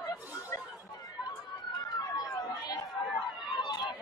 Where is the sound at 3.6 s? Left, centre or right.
Left.